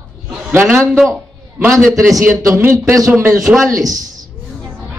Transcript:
Ganando más de 300,000 pesos mensuales.